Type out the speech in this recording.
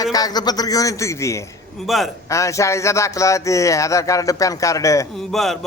कागदपत्र घेऊन येतो की ती. बर. हा, शाळेचा दाखला, ते आधार card, pan card. बर.